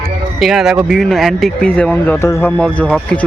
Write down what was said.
এখানে দেখো বিভিন্ন অ্যান্টিক পিস এবং যত সম্ভব সব কিছু।